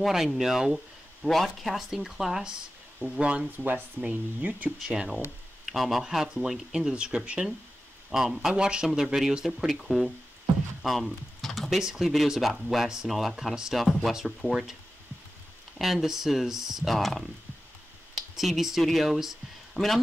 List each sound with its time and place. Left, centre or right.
0.0 s speech: centre
3.5 s speech: right
4.8 s speech: centre
5.7 s speech: centre
15.8 s speech: centre